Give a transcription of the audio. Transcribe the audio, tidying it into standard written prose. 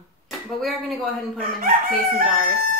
But we are going to go ahead and put them in mason jars.